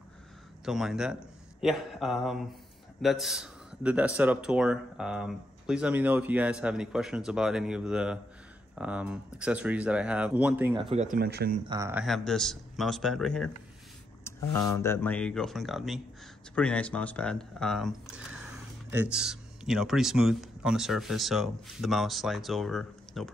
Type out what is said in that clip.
Don't mind that. Yeah, that's the desk setup tour. Please let me know if you guys have any questions about any of the accessories that I have. One thing I forgot to mention, I have this mouse pad right here that my girlfriend got me. It's a pretty nice mouse pad. It's, you know, pretty smooth on the surface, so the mouse slides over no problem.